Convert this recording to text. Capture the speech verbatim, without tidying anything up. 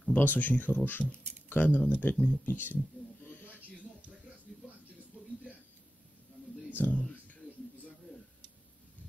Бас очень хороший. Камера на пять мегапикселей. Так.